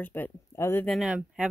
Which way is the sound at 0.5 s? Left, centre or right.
Left.